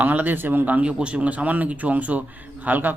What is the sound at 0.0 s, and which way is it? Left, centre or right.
Speech, right.